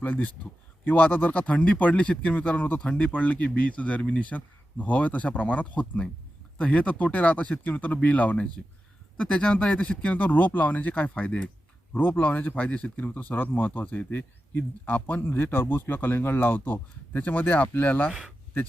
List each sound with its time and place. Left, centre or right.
0.0 s speech: left